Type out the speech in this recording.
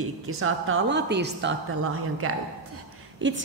Saattaa latistaa tämän lahjan käyttöä. Itse